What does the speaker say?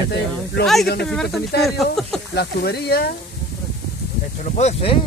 Los bidones fitosanitarios, las tuberías. Esto no puede ser.